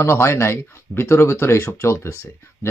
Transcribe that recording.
হয় নাই, ভিতরে ভিতরে এইসব চলতেছে।